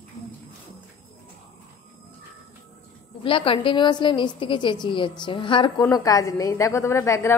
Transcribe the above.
Bubla continuously নিচ থেকে চেঁচিয়ে যাচ্ছে, আর কোনো কাজ নেই। দেখো তোমরা ব্যাকগ্রাউন্ড।